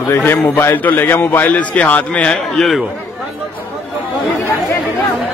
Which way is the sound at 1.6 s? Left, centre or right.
Left.